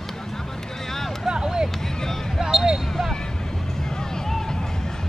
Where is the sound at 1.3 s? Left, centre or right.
Right.